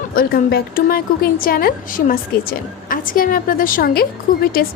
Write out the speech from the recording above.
Welcome back to my cooking channel Shima's Kitchen. আজকে আমি আপনাদের সঙ্গে খুবই